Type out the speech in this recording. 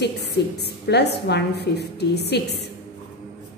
66 plus 156.